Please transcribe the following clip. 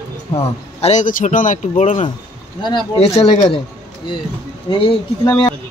हाँ, अरे ये तो छोटा ना, একটু বড় না। ना ना, ये चलेगा रे। ये कितना में?